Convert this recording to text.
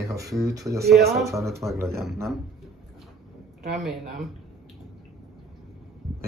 Néha fűt, hogy a 175 meg legyen, nem? Remélem.